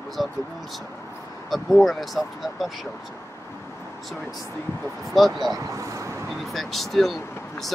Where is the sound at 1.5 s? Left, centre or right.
Centre.